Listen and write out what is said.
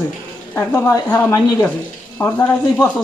এক দফা হেরা মানিয়ে গেছে। ওর জায়গায় যেই।